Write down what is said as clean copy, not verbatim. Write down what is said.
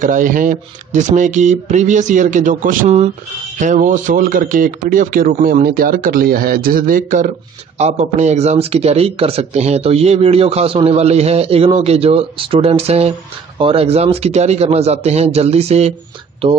आए हैं, जिसमें कि प्रीवियस ईयर के जो क्वेश्चन हैं वो सोल्व करके एक पीडीएफ के रूप में हमने तैयार कर लिया है, जिसे देखकर आप अपने एग्जाम्स की तैयारी कर सकते हैं। तो ये वीडियो खास होने वाली है इग्नू के जो स्टूडेंट्स हैं और एग्ज़ाम्स की तैयारी करना चाहते हैं जल्दी से, तो।